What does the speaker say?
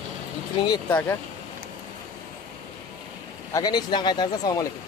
2007 aka. Aka, nechidan qaytarsiz? Assalomu alaykum.